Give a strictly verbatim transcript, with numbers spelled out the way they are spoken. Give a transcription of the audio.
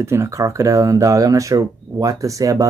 Between a crocodile and dog. I'm not sure what to say about.